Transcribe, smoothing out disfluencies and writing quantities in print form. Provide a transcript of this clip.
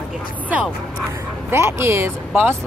So that is Boss.